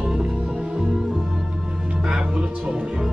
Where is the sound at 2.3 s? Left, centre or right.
Centre.